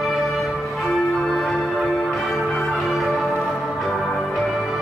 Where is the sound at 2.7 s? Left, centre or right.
Centre.